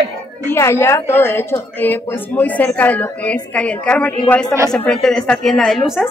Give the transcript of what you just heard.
Y allá todo derecho, pues muy cerca de lo que es Calle del Carmen. Igual estamos enfrente de esta tienda de luces.